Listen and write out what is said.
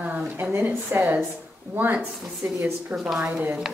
And then it says, once the city has provided